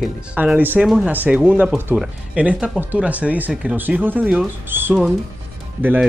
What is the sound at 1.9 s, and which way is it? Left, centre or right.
Speech, right.